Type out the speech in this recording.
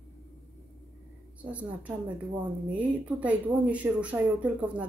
Zaznaczamy dłońmi. Tutaj dłonie się ruszają tylko w